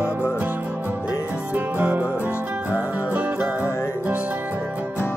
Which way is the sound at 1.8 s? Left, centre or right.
Right.